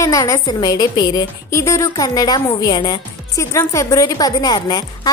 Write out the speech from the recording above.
എന്നാണ് സിനിമയുടെ പേര്. ഇതൊരു കന്നഡ മൂവിയാണ്. ചിത്രം ഫെബ്രുവരി 16-ന്.